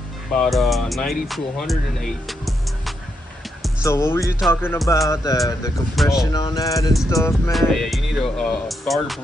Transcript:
About 90 to 108. So what were you talking about? The compression on that and stuff, man? Yeah, you need a starter.